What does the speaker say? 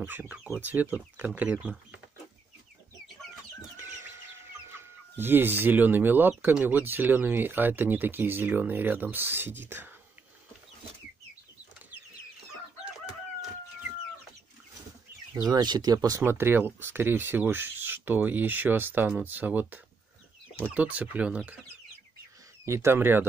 В общем, какого цвета конкретно. Есть с зелеными лапками, вот зелеными, а это не такие зеленые, рядом сидит. Значит, я посмотрел, скорее всего, что еще останутся. Вот тот цыпленок. И там рядом.